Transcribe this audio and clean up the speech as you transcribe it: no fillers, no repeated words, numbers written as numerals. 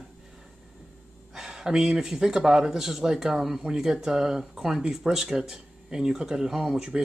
I mean, if you think about it, this is like when you get corned beef brisket and you cook it at home, what you